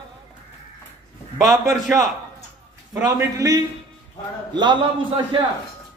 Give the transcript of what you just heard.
Babar Shah from Italy, Lala Musa Shah.